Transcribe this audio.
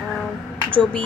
जो भी।